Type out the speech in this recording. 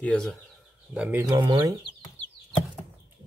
Da mesma mãe.